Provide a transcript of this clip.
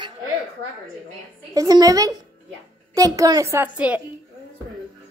Oh, crap-a-doodle. Is it moving? Yeah. Thank goodness that's it.